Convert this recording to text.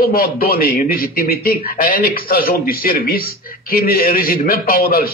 Comment donner une légitimité à un ex-agent du service qui ne réside même pas en Algérie?